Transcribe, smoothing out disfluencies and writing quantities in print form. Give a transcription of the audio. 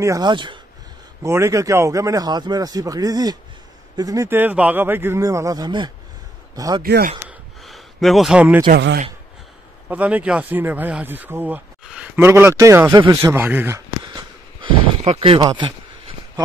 यार आज घोड़े का क्या हो गया, मैंने हाथ में रस्सी पकड़ी थी, इतनी तेज भागा भाई, गिरने वाला था मैं, भाग गया। देखो सामने चल रहा है, पता नहीं क्या सीन है भाई आज इसको हुआ। मेरे को लगता है यहाँ से फिर से भागेगा, पक्की बात है।